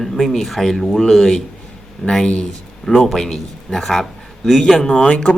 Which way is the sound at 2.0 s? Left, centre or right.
Left.